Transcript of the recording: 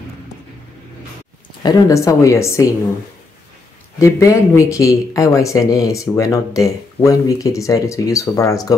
I don't understand what you're saying. No. They begged Wike, IYC and ANC were not there when Wike decided to use Fubara as governor.